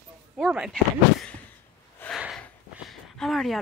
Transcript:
For my pen. I'm already out.